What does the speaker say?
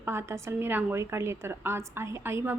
पाहत असाल मी रांगोळी काढली, तर आज आहे आई बाबा.